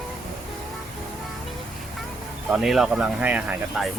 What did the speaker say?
ตอนนี้เรากำลังให้อาหารกระต่าย